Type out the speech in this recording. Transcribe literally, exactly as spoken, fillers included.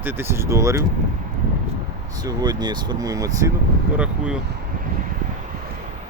Тисяч доларів. Сьогодні сформуємо ціну, порахую.